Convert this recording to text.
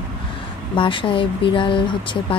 বাসায় বিড়াল হচ্ছে।